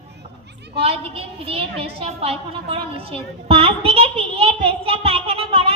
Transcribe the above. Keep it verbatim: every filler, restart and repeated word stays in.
কয় দিকে ফিরিয়ে পেশাব পায়খানা করা নিষেধ? পাশ দিকে ফিরিয়ে পেশাব পায়খানা করা।